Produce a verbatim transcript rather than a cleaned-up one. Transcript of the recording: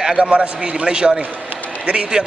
Agama rasmi di Malaysia ni. Jadi itu yang